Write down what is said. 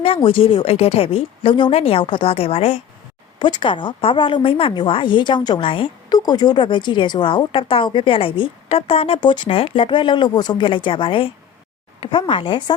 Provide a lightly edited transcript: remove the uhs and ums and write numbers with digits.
မြငွေကြေးတွေကိုအိတ်ထဲထည့်ပြီးလုံခြုံတဲ့နေရာကိုထွက်သွားခဲ့ပါတယ်။ Butch ကတော့ဘာဘရာလိုမိန်းမမျိုးဟာအရေးအကြောင်းကြုံလာရင်သူ့ကိုကျိုးအတွက်ပဲကြည့်တယ်ဆိုတာကိုတပ်တာကိုပြောပြလိုက်ပြီးတပ်တာနဲ့ Butch နဲ့လက်တွဲလှုပ်လှုပ်ဖို့ဆုံးဖြတ်လိုက်ကြပါတယ်။တစ်ဖက်မှာလည်းစ